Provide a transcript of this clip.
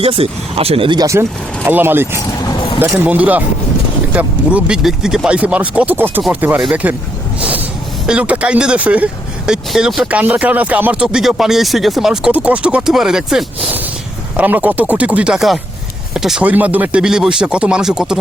ঠিক আছে, আসেন এদিকে আসেন। আল্লাহ মালিক। দেখেন বন্ধুরা, একটা মুরব্বিক ব্যক্তিকে পাইছে মানুষ কত কষ্ট করতে পারে। দেখেন এই লোকটা কাইন্দে দেছে, এই লোকটা কান্নার কারণে আজকে আমার চোখ দিকেও পানি এসে গেছে। মানুষ কত কষ্ট করতে পারে দেখছেন। আর আমরা কত কোটি কোটি টাকা একটা শরীর মাধ্যমে টেবিলে বসে কত মানুষের কত।